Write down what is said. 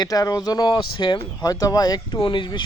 এটার ওজনও সেম, হয়তোবা একটু 19-20।